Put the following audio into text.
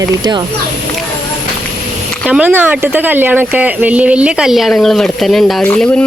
കേട്ടോ. നമ്മളെ നാട്ടിലത്തെ കല്യാണമൊക്കെ വലിയ വലിയ കല്യാണങ്ങൾ ഇവിടെ തന്നെ ഉണ്ടാവില്ലേ?